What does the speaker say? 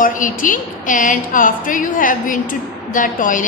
Eating and after you have been to the toilet.